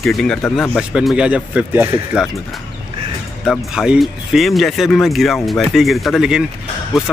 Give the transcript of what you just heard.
Skating करता था ना बचपन में, क्या जब 5th या 6th class में था तब भाई सेम जैसे अभी मैं गिरा हूँ वैसे ही गिरता था, लेकिन उस।